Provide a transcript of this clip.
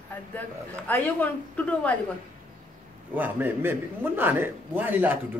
Ah d'accord. Ah, yow kon tuddoo Wally kon? Waaw, mais mën naa ne Wally laa tudd.